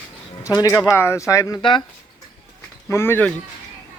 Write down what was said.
ચંદ્રિકા સાહેબ નતા, મમ્મી જોજી.